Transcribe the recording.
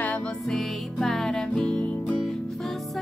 Você e para mim. Faça.